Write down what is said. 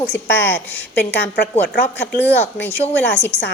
2568 เป็นการประกวดรอบคัดเลือกในช่วงเวลา